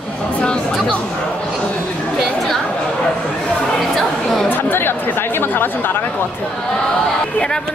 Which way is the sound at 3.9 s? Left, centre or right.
Centre.